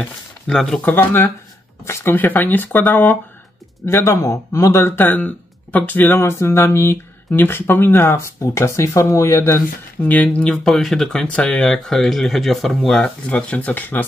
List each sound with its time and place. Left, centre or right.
0.0 s speech: centre
0.8 s speech: left
3.8 s speech: left
5.1 s speech: left
6.1 s speech: left
7.3 s speech: left
8.4 s speech: left
10.2 s speech: left
10.5 s speech: centre
11.2 s speech: left; by 13.1 s centre
13.3 s speech: left